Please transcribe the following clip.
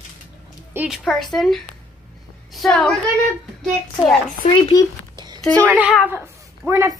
Each person. So we're gonna get to like three people. So we're gonna have.